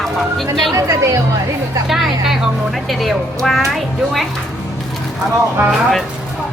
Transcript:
จริง มันน่าจะเดวอ่ะที่หนูจับ ๆใช่ใช่ของหนูน่าจะเดียวไว้ดูไหม ครับ